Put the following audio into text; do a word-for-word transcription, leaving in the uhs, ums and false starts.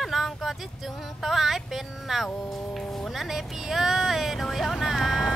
น้องก็จิจึงโตอายเป็นเหนา นั่นไอปีเอ้ยโดยเฮานา